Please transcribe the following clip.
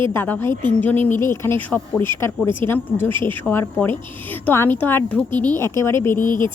দাদাভাই তিনজনে মিলে এখানে সব পরিষ্কার করেছিলাম পুজো শেষ হওয়ার পরে। তো আমি তো আর ঢুকিনি, একেবারে বেরিয়ে গেছি।